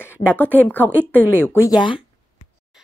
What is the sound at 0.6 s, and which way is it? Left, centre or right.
A woman's voice, left.